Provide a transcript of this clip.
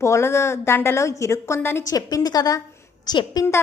పూల దండలో ఇరుక్కుందని చెప్పింది కదా. చెప్పిన.